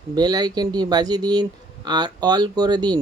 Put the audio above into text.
Bell আইকনটি বাজিয়ে দিন আর অল করে দিন।